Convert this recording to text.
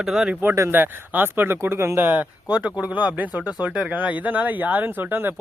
தான் ரிப்போர்ட் இந்த ஹாஸ்பிட்டலுக்கு கொடுக்கணும், இந்த கோர்ட்டுக்கு கொடுக்கணும் அப்படின்னு சொல்லிட்டு சொல்லிட்டு இருக்காங்க. இதனால யாருன்னு சொல்லிட்டு அந்த